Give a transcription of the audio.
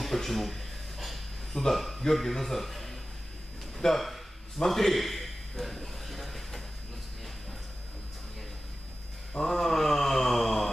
Почему? Сюда, Георгий, назад. Так, смотри.